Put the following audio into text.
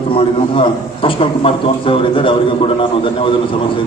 ಮಾಡಿದಂತಹ ಪುಷ್ಕಲ್ ಕುಮಾರ್ ತೋನ್ಸೆ ಅವರಿದ್ದಾರೆ, ಅವರಿಗೂ ಕೂಡ ನಾನು ಧನ್ಯವಾದವನ್ನು ಸಮರ್ಪಿಸ್ತೇನೆ.